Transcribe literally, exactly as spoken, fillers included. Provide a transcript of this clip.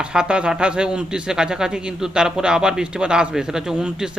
সাতাশ, আঠাশে, উনত্রিশের কাছাকাছি, কিন্তু তারপরে আবার বৃষ্টিপাত আসবে, সেটা হচ্ছে উনত্রিশ।